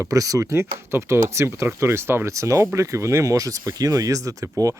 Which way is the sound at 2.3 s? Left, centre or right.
Right.